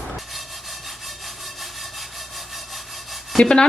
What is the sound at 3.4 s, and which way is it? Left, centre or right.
Speech, left.